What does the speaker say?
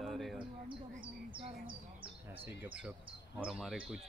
जा रहे हैं और ऐसे ही गपशप। और हमारे कुछ।